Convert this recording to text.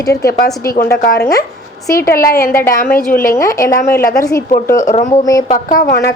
Seater capacity கொண்ட காருங்க. சீட்டெல்லாம் எந்த டேமேஜும் இல்லைங்க. எல்லாமே லெதர் சீட் போட்டு ரொம்பவுமே பக்காவான.